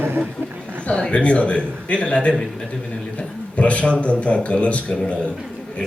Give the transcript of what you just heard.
ಸಾರಿ. Venue ಅದೇ. ಇಲ್ಲ, ಅದೇ ವೆನ್ಯೂ, ಅದೇ ವೆನ್ಯೂಲಿದೆ. ಪ್ರಶಾಂತ್ ಅಂತ ಕಲರ್ಸ್ ಕನ್ನಡ.